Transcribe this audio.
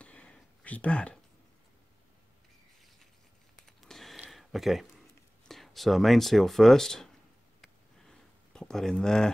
Which is bad. Okay, so Mainsail first. Pop that in there.